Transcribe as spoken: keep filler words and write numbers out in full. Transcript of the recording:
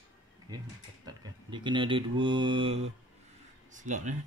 Okey, nak ketatkan. Dia kena ada dua slot eh.